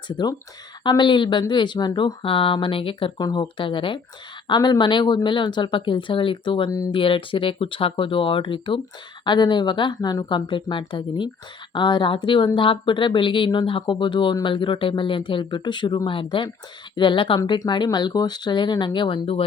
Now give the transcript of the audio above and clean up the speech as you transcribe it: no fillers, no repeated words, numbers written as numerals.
ಆಮೇಲೆ ಇಲ್ಲಿ ಬಂದು ಯಜಮಾನ್ರು ಮನೆಗೆ ಕರ್ಕೊಂಡು ಹೋಗ್ತಾ ಇದ್ದಾರೆ. ಆಮೇಲೆ ಮನೆಗೆ ಹೋದ್ಮೇಲೆ ಒಂದು ಸ್ವಲ್ಪ ಕೆಲಸಗಳಿತ್ತು, ಒಂದು ಎರಡು ಸೀರೆ ಕುಚ್ಚು ಹಾಕೋದು ಆರ್ಡ್ರ್ ಇತ್ತು. ಅದನ್ನು ಇವಾಗ ನಾನು ಕಂಪ್ಲೀಟ್ ಮಾಡ್ತಾಯಿದ್ದೀನಿ. ರಾತ್ರಿ ಒಂದು ಹಾಕಿಬಿಟ್ರೆ ಬೆಳಿಗ್ಗೆ ಇನ್ನೊಂದು ಹಾಕೋಬೋದು ಅವ್ನು ಮಲಗಿರೋ ಟೈಮಲ್ಲಿ ಅಂತ ಹೇಳಿಬಿಟ್ಟು ಶುರು ಮಾಡಿದೆ. ಇದೆಲ್ಲ ಕಂಪ್ಲೀಟ್ ಮಾಡಿ ಮಲಗುವಷ್ಟರಲ್ಲೇ ನನಗೆ 1:30.